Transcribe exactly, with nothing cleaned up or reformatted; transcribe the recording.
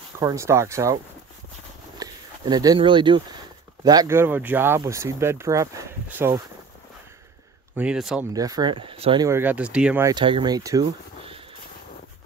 Corn stalks out, and it didn't really do that good of a job with seedbed prep, so we needed something different. So anyway, we got this D M I Tiger Mate two.